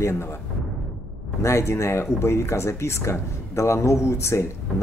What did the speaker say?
Пленного. Найденная у боевика записка дала новую цель.